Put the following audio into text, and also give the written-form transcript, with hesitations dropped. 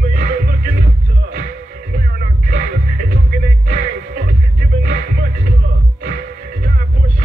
Even looking up to us, wearing our colors and talking that gang fuck, giving up much love. Dying for.